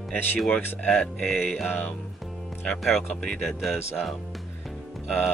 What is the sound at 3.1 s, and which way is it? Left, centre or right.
Speech, left.